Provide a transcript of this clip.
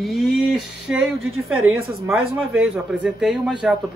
E cheio de diferenças, mais uma vez, eu apresentei uma já, estou